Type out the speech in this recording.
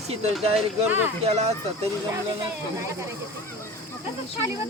तर डायरेक्ट गरगट केला असता तरी जमलं नसतं.